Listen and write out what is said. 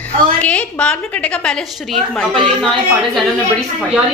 और केक बाद में कटेगा, पहले शरीक मान जाएंगे। ना फाड़े ज़ैनब ने बड़ी सफाई। यार।